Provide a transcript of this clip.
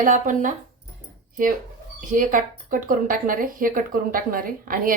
याला आपण ना हे हे कट करून टाकणार आहे, हे कट करून टाकणार आहे आणि.